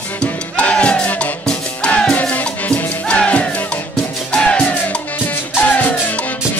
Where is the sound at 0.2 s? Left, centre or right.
Centre.